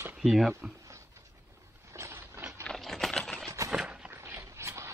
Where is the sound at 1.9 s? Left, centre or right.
Right.